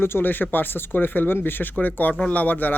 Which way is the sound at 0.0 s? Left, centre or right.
Left.